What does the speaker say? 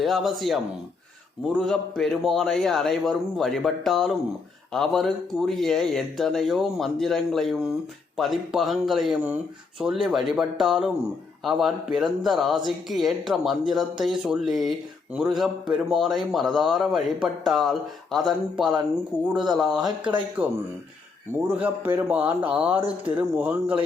அவசியம். முருகப்பெருமானை அனைவரும் வழிபட்டாலும் அவருக்குரிய எத்தனையோ மந்திரங்களையும் பதிப்பகங்களையும் சொல்லி வழிபட்டாலும் அவர் பிறந்த ராசிக்கு ஏற்ற மந்திரத்தை சொல்லி முருகப்பெருமானை மனதார வழிபட்டால் அதன் பலன் கூடுதலாக கிடைக்கும். முருகப்பெருமான் 6 திருமுகங்களை.